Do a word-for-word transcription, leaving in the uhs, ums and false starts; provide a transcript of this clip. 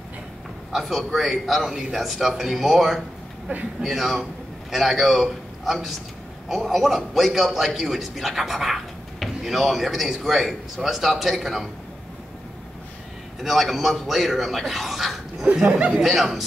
I feel great. I don't need that stuff anymore, you know? And I go, I'm just, I want to wake up like you and just be like, ah, bah, bah. You know, I mean, everything's great. So I stopped taking them. And then like a month later, I'm like, venom.